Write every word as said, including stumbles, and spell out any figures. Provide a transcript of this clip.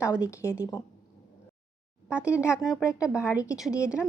তাও দেখিয়ে দিব। পাতিলের ঢাকনার উপর একটা ভারী কিছু দিয়ে দিলাম।